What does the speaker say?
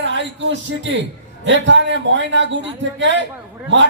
IQ city, এখানে ময়নাগুড়ি থেকে।